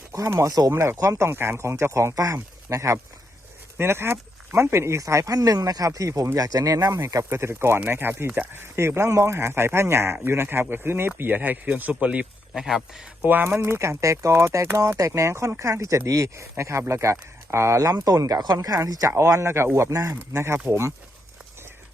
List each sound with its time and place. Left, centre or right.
0.1 s speech: right
0.7 s speech: right
0.9 s speech: right
1.3 s speech: right
12.5 s speech: centre
13.2 s speech: right
17.7 s speech: right